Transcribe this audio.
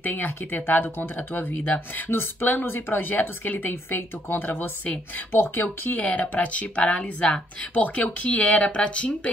Tem arquitetado contra a tua vida, nos planos e projetos que ele tem feito contra você, porque o que era para te paralisar, porque o que era para te impedir.